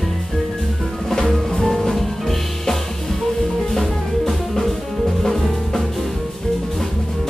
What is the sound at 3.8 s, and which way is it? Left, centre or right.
Music, centre.